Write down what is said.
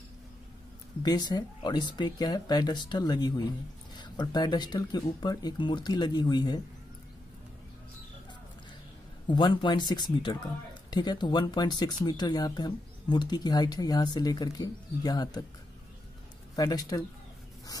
Base है और इस पे क्या है, पेडस्टल लगी हुई है और पेडस्टल के ऊपर एक मूर्ति लगी हुई है 1.6 मीटर का, ठीक है। तो 1.6 मीटर यहाँ पे हम मूर्ति की हाइट है, यहाँ से लेकर के यहाँ तक पेडस्टल।